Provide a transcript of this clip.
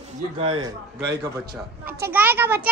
ये गाय है, गाय का बच्चा। अच्छा, गाय का बच्चा।